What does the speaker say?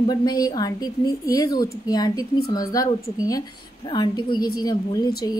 But मैं एक aunty इतनी एज हो चुकी है, आंटी इतनी समझदार हो चुकी हैं, पर आंटी को ये चीज़ें भूलनी चाहिए।